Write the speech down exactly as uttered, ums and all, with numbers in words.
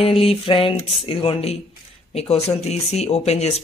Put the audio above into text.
Finally friends, ఇదిగోండి మీకోసం తీసి ఓపెన్ చేసి.